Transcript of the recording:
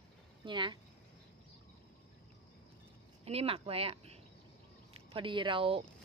นี่นะ อันนี้หมักไว้อะ พอดีเรา